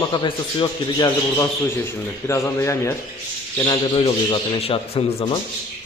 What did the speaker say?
Ama kafeste su yok gibi geldi, buradan su içiyor şimdi. Birazdan da yem yer. Genelde böyle oluyor zaten eşya attığımız zaman.